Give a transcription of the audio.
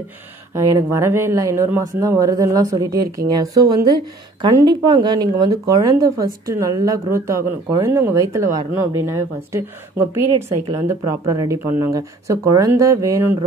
எனக்கு வரவே இல்லை, இன்னொரு மாதம் தான் வருதுன்னுலாம் சொல்லிகிட்டே இருக்கீங்க. ஸோ வந்து கண்டிப்பாங்க நீங்கள் வந்து குழந்தை ஃபஸ்ட்டு நல்லா க்ரோத் ஆகணும், குழந்தை உங்கள் வயிற்றுல வரணும் அப்படின்னாவே ஃபஸ்ட்டு உங்கள் பீரியட் சைக்கிளை வந்து ப்ராப்பராக ரெடி பண்ணுங்க. ஸோ குழந்தை வேணுன்ற.